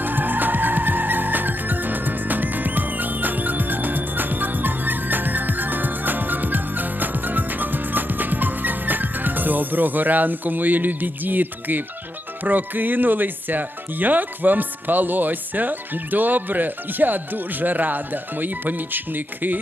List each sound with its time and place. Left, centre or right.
0.0 s music: right
12.4 s speech: right